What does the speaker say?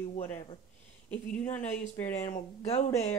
Whatever. If you do not know your spirit animal, go there.